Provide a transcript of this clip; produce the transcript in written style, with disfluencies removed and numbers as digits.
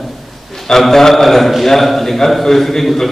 Adaptada a la realidad legal, geográfica y cultural.